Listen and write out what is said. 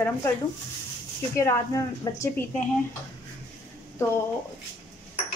गर्म कर लूँ क्योंकि रात में बच्चे पीते हैं तो।